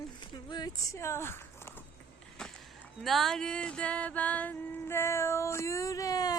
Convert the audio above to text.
Bıçak. Nerede bende o yürek?